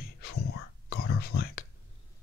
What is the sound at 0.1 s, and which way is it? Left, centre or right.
Whispering, left.